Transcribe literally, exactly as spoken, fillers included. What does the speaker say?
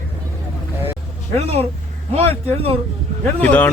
എഴുന്നൂറ്, മൂവായിരത്തി എഴുന്നൂറ്, എഴുന്നൂറ്. ഇതാണ്.